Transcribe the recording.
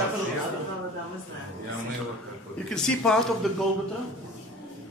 You can see part of the Golgotha.